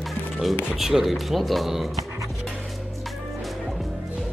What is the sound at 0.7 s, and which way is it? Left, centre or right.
Speech, centre.